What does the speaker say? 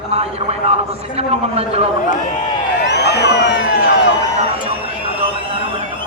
24 సెకండ్ల ముందంజలో ఉన్నారు. శిరీష చౌదరి గారు, శివకృష్ణ చౌదరి గారు.